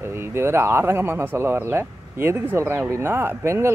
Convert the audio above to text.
இது வேறு ஆதங்கமாக நான் சொல்ல வரல. எதுக்கு சொல்கிறேன் அப்படின்னா, பெண்கள்.